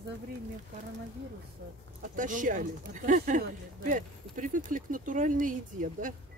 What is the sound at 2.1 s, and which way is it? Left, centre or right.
Speech, right.